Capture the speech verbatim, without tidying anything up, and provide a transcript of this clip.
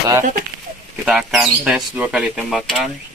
Kita akan tes dua kali tembakan.